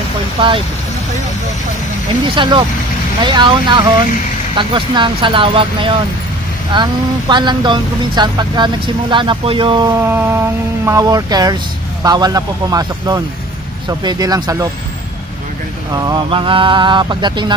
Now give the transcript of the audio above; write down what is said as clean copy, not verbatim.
0.5. Hindi sa loob. May ahon-ahon, tagos ng Salawag na yon. Ang kwan lang doon, kuminsan, pagka nagsimula na po yung mga workers, bawal na po pumasok doon. So, pwede lang sa loob. Oo, mga pagdating ng